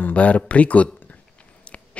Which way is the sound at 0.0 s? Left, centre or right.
Left.